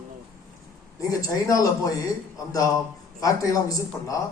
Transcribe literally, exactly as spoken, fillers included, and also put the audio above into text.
நீங்கள் சைனாவில் போய் அந்த ஃபேக்ட்ரியெல்லாம் விசிட் பண்ணால்.